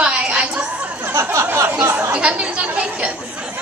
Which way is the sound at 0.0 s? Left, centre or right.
Right.